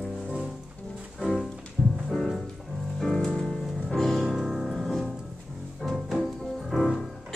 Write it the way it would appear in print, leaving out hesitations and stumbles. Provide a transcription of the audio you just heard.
(no speech)